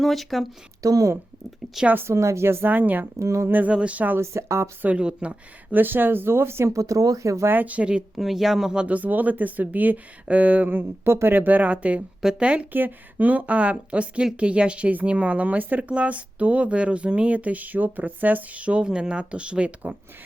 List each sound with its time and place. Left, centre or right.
0.0 s speech: centre
2.0 s a woman's voice: right
2.6 s speech: right
3.2 s speech: right
3.5 s speech: right
4.2 s speech: right
4.9 s speech: right
5.7 s speech: right
7.4 s speech: right
8.1 s speech: centre
8.9 s speech: right
11.0 s a woman's voice: right
11.3 s speech: right
12.7 s speech: right